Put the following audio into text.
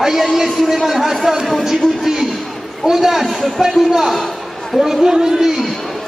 Ayanier Suleiman Hassan pour Djibouti. Audace Pagouma pour le Burundi.